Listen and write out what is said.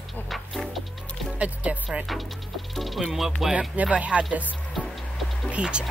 It's different. In what way? Never had this peach.